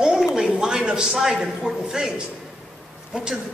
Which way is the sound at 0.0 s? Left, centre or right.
Centre.